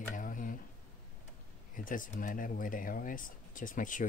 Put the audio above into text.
Error here. It doesn't matter where the error is, just make sure.